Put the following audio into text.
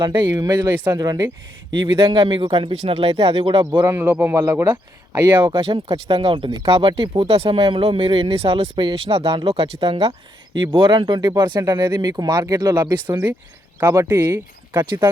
అంటే ఈ ఇమేజ్లో ఇస్తాను చూడండి. ఈ విధంగా మీకు కనిపించినట్లయితే అది కూడా బోరాన్ లోపం వల్ల కూడా అయ్యే అవకాశం ఖచ్చితంగా ఉంటుంది. కాబట్టి పూత సమయంలో మీరు ఎన్నిసార్లు స్ప్రే చేసినా దాంట్లో ఖచ్చితంగా ఈ బోరాన్ 20% అనేది మీకు మార్కెట్లో లభిస్తుంది. కాబట్టి ఖచ్చితంగా.